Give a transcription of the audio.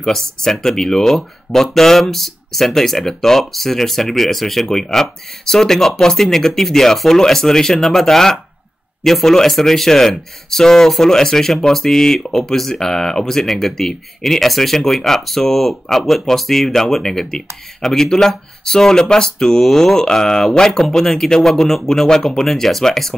Because center below, bottom, center is at the top, centripetal acceleration going up. So tengok positive negative dia, follow acceleration, nampak tak? Dia follow acceleration. So follow acceleration positive, opposite negative. Ini acceleration going up, so upward positive, downward negative. Begitulah. So lepas tu Y component kita guna Y component je sebab X.